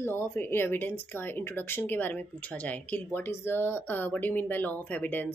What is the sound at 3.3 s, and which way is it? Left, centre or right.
Speech, left.